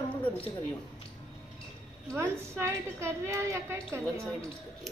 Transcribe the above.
मुंडो नीचे करियो। One side कर रहा या कई कर रहा? One side.